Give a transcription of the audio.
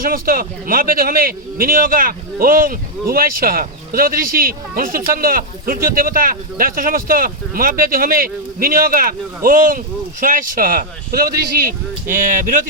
সমস্ত মহাবেদ হমে বিনিয়োগা ওং ভুবাই সহা। প্রজাপতি ঋষি অনুষ্ঠুপ ছন্দ সূর্য দেবতা ব্যস্ত সমস্ত মহাবেদ হমে বিনিয়োগা ওং সহায় সহা। প্রজাপতি ঋষি বিরতি।